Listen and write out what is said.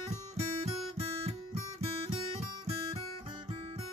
(no speech)